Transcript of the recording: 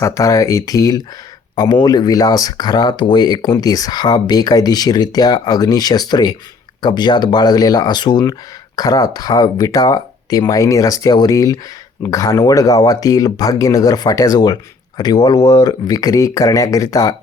सातारा येथील अमोल विलास खरात वय 29 हा बेकायदेशीररित्या अग्निशस्त्रे कब्जात बाळगलेला असून खरात हा विटा ते मायणी रस्त्यावरील घानवड गावातील भाग्यनगर फाट्याजवळ रिव्हॉल्वर विक्री करण्याकरिता.